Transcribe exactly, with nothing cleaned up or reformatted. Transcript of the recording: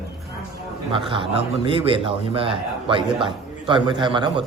มาขาดเนาะมันไม่ใช่เวทเราใช่ไหมปล่อยขึ้นไป ต่อยมวยไทยมาทั้งหมด